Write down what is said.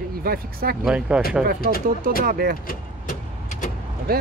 E vai fixar aqui. Vai encaixar aqui. Vai ficar o todo aberto. Tá vendo?